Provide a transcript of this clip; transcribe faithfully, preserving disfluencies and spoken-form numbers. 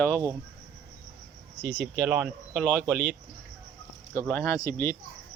ยวครับผม สี่สิบ แกลลอนก็ร้อยกว่าลิตร เกือบร้อยห้าสิบลิตร